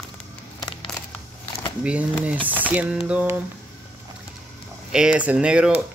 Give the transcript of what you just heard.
Viene siendo... Es el negro.